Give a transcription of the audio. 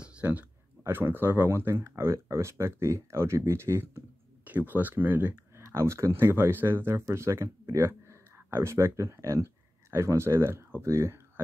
Since I just want to clarify one thing, I respect the LGBTQ plus community. I almost couldn't think of how you said it there for a second, but yeah, I respect it, and I just want to say that hopefully.